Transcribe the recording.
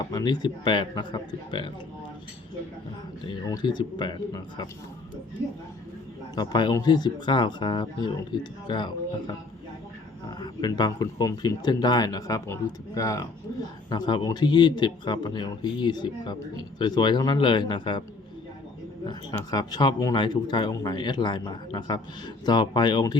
อันนี้18นะครับ18นี่องค์ที่18นะครับ ต่อไปองค์ที่19ครับนี่องค์ที่19นะครับ เป็นบางขุนพรหมพิมพ์เส้นได้นะครับ องค์ที่19นะครับ องค์ที่20ครับอันนี้องค์ที่20ครับสวยๆทั้งนั้นเลยนะครับ นะครับ ชอบองค์ไหนถูกใจองค์ไหน add ไลน์มานะครับ ต่อไปองค์ที่